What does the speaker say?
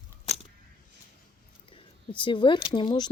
Ці верхні можна.